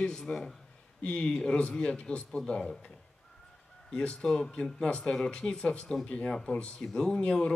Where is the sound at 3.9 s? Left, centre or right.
Left.